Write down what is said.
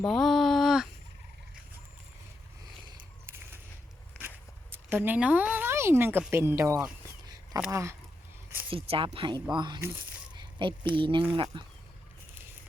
บ่ ต้นน้อยๆ หนึ่งก็เป็นดอก ถ้าว่าสิจับให้บ่ ได้ปีหนึ่งละ